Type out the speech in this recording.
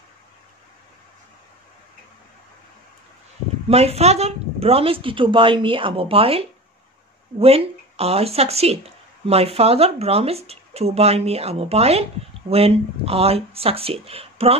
My father promised to buy me a mobile when I succeed. My father promised to buy me a mobile when I succeed.